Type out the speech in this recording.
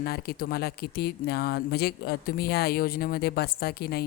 की तुम्हाला किती म्हणजे तुम्ही ह्या योजनेमध्ये बसता की नाही.